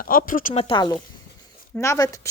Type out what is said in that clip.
Oprócz metalu. Nawet